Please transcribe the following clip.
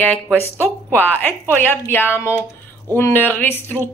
È questo qua. E poi abbiamo un